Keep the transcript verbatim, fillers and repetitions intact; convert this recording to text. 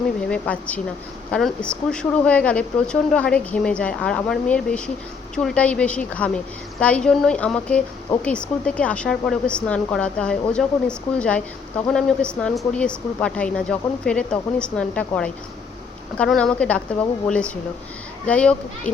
আমি ভেবে পাচ্ছি না, কারণ স্কুল শুরু হয়ে গেলে প্রচণ্ড হারে ঘেমে যায়, আর আমার মেয়ের বেশি চুলটাই বেশি ঘামে। তাই জন্যই আমাকে ওকে স্কুল থেকে আসার পরে ওকে স্নান করাতে হয়। ও যখন স্কুল যায় তখন আমি ওকে স্নান করিয়ে স্কুল পাঠাই না, যখন ফেরে তখনই স্নানটা করাই, কারণ আমাকে ডাক্তারবাবু বলেছিল। যাই হোক।